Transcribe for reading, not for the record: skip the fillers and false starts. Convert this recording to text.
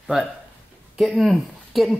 But getting